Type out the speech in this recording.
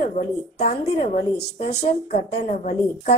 வழி, தந்திர வழி, ஸ்பெஷல் கட்டண வழி.